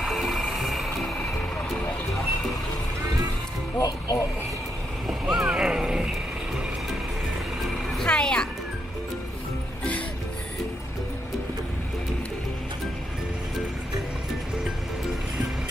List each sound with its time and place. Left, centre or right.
0.0 s vehicle: centre
3.7 s a sound: left
5.0 s boat: centre
8.0 s music: centre